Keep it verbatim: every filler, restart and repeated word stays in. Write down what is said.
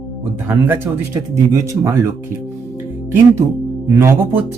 ও ধান গাছের অধিষ্ঠাত্রী দেবী হচ্ছে মা লক্ষ্মী। কিন্তু নবপত্রী।